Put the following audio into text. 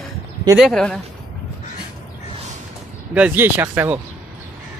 ये देख रहे हो ना गाइस, ये शख्स है वो।